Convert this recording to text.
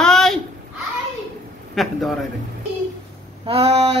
Hi! Dora rin. Hi!